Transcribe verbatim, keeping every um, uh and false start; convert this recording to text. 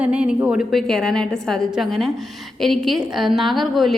തന്നെ എനിക്ക് ഓടിപ്പോയി കയറാനായിട്ട് സാധിച്ചു. അങ്ങനെ എനിക്ക് നാഗർകോവിൽ.